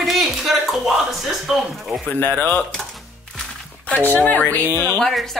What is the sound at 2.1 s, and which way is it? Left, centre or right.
Speech, left.